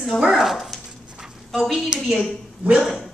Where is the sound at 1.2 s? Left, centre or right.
Centre.